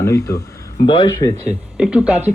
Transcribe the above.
জানোই তো, বয়স হয়েছে, একটু কাছে।